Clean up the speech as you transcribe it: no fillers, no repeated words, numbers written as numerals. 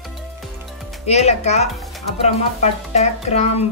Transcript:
ஏலக்காய், அப்புறமா பட்டை, கிராம்பு.